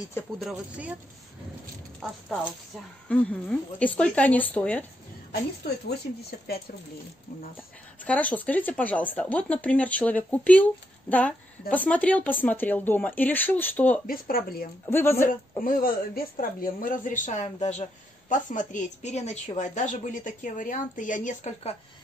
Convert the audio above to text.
Видите, пудровый цвет остался. Угу. Вот и сколько они стоят? Они стоят 85 рублей у нас. Хорошо, скажите, пожалуйста, вот, например, человек купил, да, посмотрел, посмотрел дома и решил, что... Без проблем. Мы без проблем. Мы разрешаем даже посмотреть, переночевать. Даже были такие варианты, я несколько